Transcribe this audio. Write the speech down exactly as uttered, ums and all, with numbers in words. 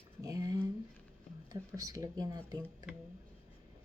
Yan. Tapos, lagyan natin to.